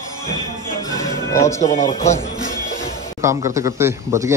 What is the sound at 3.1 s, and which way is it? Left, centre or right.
Speech, centre.